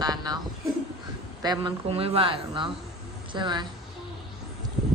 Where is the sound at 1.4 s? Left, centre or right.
Centre.